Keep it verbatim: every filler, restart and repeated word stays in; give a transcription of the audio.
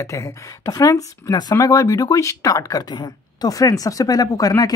कहते हैं। तो फ्रेंड्स, बिना समय के बाद वीडियो को स्टार्ट करते हैं। तो फ्रेंड्स, सबसे पहले आपको करना क्या।